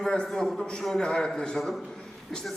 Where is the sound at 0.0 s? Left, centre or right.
Centre.